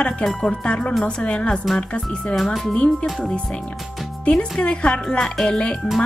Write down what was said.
Para que al cortarlo no se vean las marcas y se vea más limpio tu diseño. Tienes que dejar la L